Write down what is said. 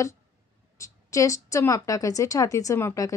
चेस्टचं माप टाकायचं आहे, छातीचं माप टाकायचं.